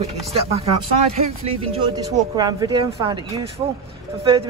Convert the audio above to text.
Quickly step back outside. Hopefully you've enjoyed this walk around video and found it useful. For further